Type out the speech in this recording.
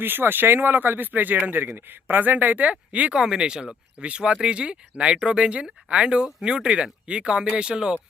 విశ్వ షైన్వాలో కలిపి స్ప్రే చేయడం జరిగింది. ప్రజెంట్ అయితే ఈ కాంబినేషన్లో విశ్వ 3G, nitrobenzene and న్యూట్రిరన్ ఈ కాంబినేషన్లో